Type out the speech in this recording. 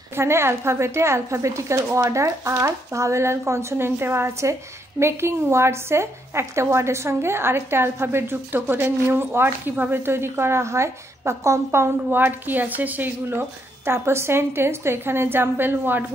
এখানে অ্যালফাবেটে alphabetical order আর vowel আর consonant দেওয়া আছে। মেকিং ওয়ার্ডসে একটা ওয়ার্ডের সঙ্গে আরেকটা অ্যালফাবেট যুক্ত করে নিউ ওয়ার্ড কিভাবে তৈরি করা হয় বা কম্পাউন্ড ওয়ার্ড কি আছে সেইগুলো। তারপর সেন্টেন্স, তো এখানে জাম্বেল ওয়ার্ড।